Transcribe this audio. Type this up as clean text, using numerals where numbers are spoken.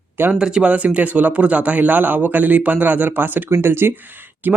त्यानंतरची बाजार समिती आहे सोलापूर, जात आहे लाल. आवक आलेली 15,065 क्विंटलची. किमान.